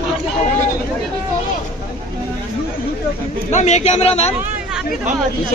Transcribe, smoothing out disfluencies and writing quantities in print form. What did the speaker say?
Ma'am ये camera ma'am.